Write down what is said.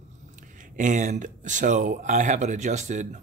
And so I have it adjusted.